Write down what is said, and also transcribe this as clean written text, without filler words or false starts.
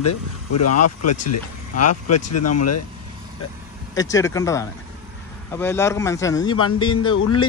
ഒരു ഹാഫ് ക്ലച്ചിൽ നമ്മൾ എച്ചെടുക്കേണ്ടതാണ്. അപ്പോൾ എല്ലാവർക്കും മനസ്സിലാകുന്നത്. ഈ വണ്ടീന്റെ ഉള്ളിൽ.